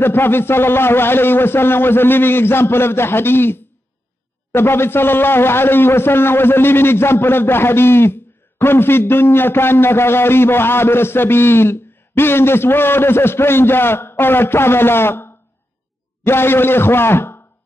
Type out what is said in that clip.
The Prophet sallallahu alayhi wasallam was a living example of the hadith. The Prophet sallallahu alayhi wasallam was a living example of the hadith. Kun fi dunya ka'annaka gharib wa abir as-sabil. Be in this world as a stranger or a traveler. Ya ayyuhal ikhwah.